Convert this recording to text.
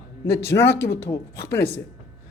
근데 지난 학기부터 확 변했어요.